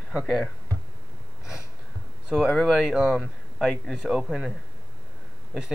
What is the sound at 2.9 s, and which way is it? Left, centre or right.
Speech, centre.